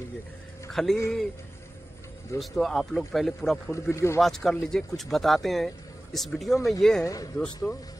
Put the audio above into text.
खाली दोस्तों आप लोग पहले पूरा full video watch कर लीजिए, कुछ बताते हैं इस वीडियो में। ये है दोस्तों।